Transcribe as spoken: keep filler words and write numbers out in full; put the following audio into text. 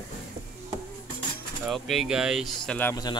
Okay guys, salamat sa.